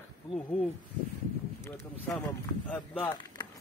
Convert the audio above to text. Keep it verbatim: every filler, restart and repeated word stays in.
Плугу в этом самом одна.